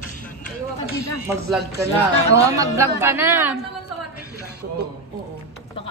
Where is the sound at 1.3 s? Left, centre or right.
Centre.